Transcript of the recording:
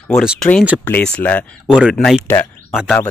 ஒரு ஸ்ட்ரேஞ்ச் பிளேஸில் ஒரு நைட்டை, அதாவது